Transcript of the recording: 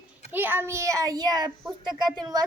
हे आम्ही या पुस्तकातून.